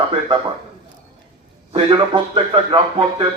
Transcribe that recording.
চাপের ব্যাপার। সেই জন্য প্রত্যেকটা গ্রাম পঞ্চায়েত।